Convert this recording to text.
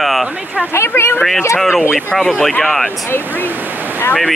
Grand total, we probably got maybe